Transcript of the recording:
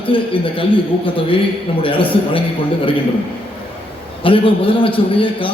இந்த கல்வி ஊக்கத்தொகையை நம்முடைய அரசு வழங்கிக் கொண்டு வருகின்றது. அதே போல் முதலமைச்சருடைய.